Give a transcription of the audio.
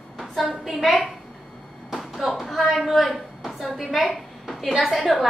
Cm cộng 20 cm thì ta sẽ được là.